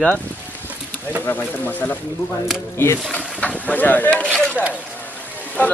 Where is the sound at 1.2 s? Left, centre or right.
Left.